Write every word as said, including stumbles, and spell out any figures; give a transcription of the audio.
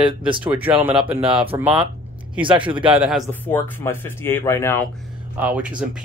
This to a gentleman up in uh, Vermont. He's actually the guy that has the fork for my fifty-eight right now, uh, which is in